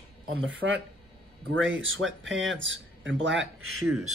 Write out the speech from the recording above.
On the front, gray sweatpants and black shoes.